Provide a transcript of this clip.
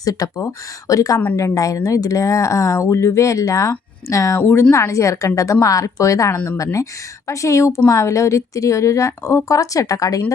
ഇട്ടപ്പോൾ ഒരു കമന്റ് ഉണ്ടായിരുന്നു, ഇതിൽ ഉലുവയല്ല ഉഴുന്നാണ് ചേർക്കേണ്ടത്, മാറിപ്പോയതാണെന്നും പറഞ്ഞ്. പക്ഷേ ഈ ഉപ്പുമാവിൽ ഒരു ഇത്തിരി ഒരു കുറച്ചിട്ട കടുകിന്റെ.